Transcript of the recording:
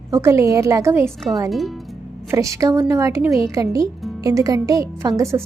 ఒక లేయర్ లాగా వేసుకోవాలి. ఫ్రెష్గా ఉన్న వాటిని వేయకండి, ఎందుకంటే ఫంగస్.